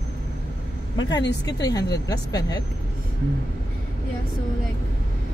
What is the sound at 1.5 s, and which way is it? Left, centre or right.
Speech, centre.